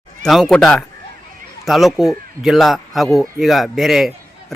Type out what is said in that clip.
ತಾವು ಕೂಡ ತಾಲೂಕು, ಜಿಲ್ಲಾ ಹಾಗೂ ಈಗ ಬೇರೆ.